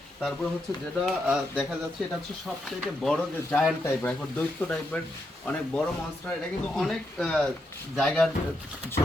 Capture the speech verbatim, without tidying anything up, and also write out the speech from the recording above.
তারপরে হচ্ছে যেটা আহ, দেখা যাচ্ছে, এটা হচ্ছে সবচাইতে বড় যে জায়ান্ট টাইপের, একবার দৈত্য টাইপের অনেক বড় মনস্টার। এটা কিন্তু অনেক আহ, জায়গার।